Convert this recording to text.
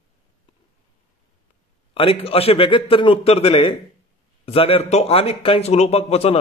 आनी अशें वेगळेच तरेन उत्तर दिलें जाल्यार तो आनीक कांयच उलोवपाक वचना.